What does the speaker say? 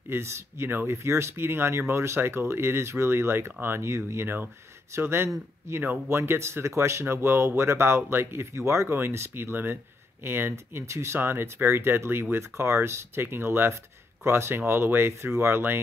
Is, you know, if you're speeding on your motorcycle, it is really like on you, you know. So then, you know, one gets to the question of, well, what about like if you are going the speed limit, and in Tucson, it's very deadly with cars taking a left, crossing all the way through our lane.